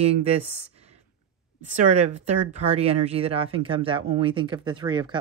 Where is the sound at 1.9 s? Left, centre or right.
Right.